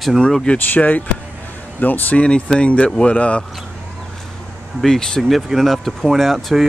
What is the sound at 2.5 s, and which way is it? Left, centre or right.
Speech, left.